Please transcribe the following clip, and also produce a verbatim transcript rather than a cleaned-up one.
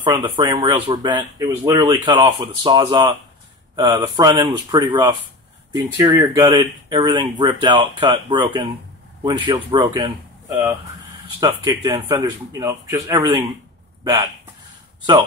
Front of the frame rails were bent. It was literally cut off with a sawzall. Uh, the front end was pretty rough. The interior gutted, everything ripped out, cut, broken, windshields broken, uh, stuff kicked in, fenders, you know, just everything bad. So